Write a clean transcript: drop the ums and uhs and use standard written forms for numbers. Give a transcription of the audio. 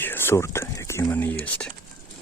Сорт, який в мене є.